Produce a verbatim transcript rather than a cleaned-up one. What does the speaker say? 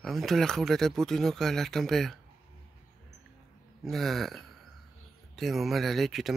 Aventó la jaula está el puto y no cae la estampea. Nah. Tengo mala leche también.